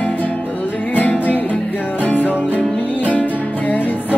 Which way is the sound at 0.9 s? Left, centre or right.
Left.